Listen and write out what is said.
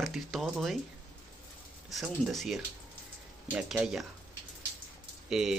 Partir todo, ¿eh? Es un decir. Y aquí allá.